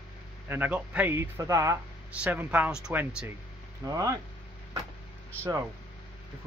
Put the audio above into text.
And I got paid for that £7.20. Alright, so if